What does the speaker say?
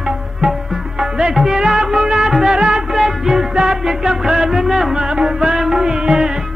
د څراغونه تراته چې ستا د کم خالونه محبوبان.